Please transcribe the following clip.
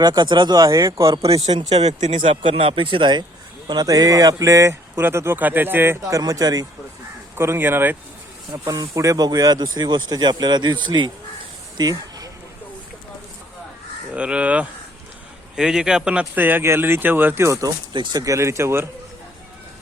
सगळा कचरा जो आहे कॉर्पोरेशनच्या व्यक्तींनी साफ करणं अपेक्षित आहे, पण आता हे आपले पुरातत्व खात्याचे कर्मचारी करून घेणार आहेत. आपण पुढे बघूया दुसरी गोष्ट जी आपल्याला दिसली ती. तर हे जे काय आपण आत्ता या गॅलरीच्या वरती होतो, प्रेक्षक गॅलरीच्या वर.